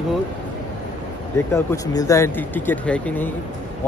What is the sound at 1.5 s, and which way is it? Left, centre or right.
Speech, centre.